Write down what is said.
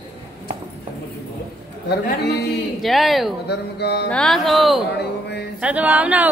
धर्म की जय हो, अधर्म का नाश हो, प्राणियों में सद्भावना।